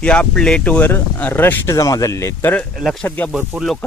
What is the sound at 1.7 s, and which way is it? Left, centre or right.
Speech, left.